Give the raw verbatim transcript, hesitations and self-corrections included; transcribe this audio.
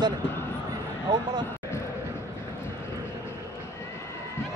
أول مرة.